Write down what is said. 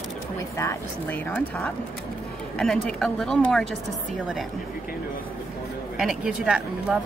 With that, just lay it on top and then take a little more just to seal it in. And it gives you that lovely